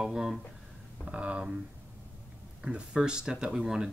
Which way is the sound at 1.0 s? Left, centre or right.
Centre.